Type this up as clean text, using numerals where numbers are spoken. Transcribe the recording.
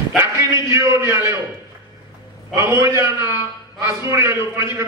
Lakini jioni ya leo, pamoja na mazuri yaliyofanyika.